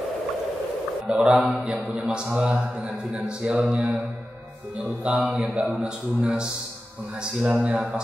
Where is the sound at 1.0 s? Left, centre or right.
Centre.